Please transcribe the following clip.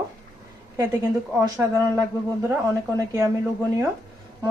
খেতে কিন্তু অসাধারণ লাগবে বন্ধুরা, অনেক অনেক আমি লোভনীয়।